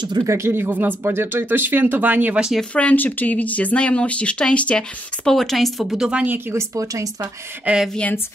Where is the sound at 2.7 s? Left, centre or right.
Left.